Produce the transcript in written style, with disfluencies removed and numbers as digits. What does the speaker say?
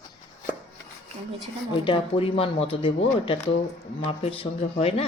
ওইটা পরিমাণ মতো দেবো, ওটা তো মাপের সঙ্গে হয় না।